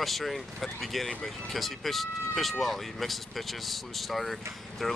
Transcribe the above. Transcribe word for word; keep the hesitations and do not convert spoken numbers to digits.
Frustrating at the beginning, but because he pitched, he pitched well. He mixed his pitches, slew starter. They're